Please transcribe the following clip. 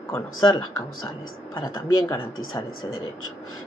Conocer las causales para también garantizar ese derecho.